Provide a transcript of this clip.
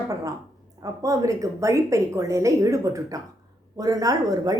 கஷ்டப்படுறான். அப்போ அவருக்கு வழிப்பறி கொள்ளையில் ஈடுபட்டுட்டான். ஒரு நாள் ஒரு வழி.